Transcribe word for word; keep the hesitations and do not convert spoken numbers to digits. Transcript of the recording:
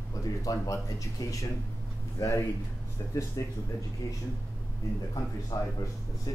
Whether you're talking about education, varied statistics of education in the countryside versus the city.